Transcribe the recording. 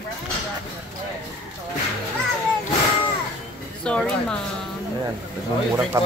Sorry, ma'am. Ayan, nagmumurang.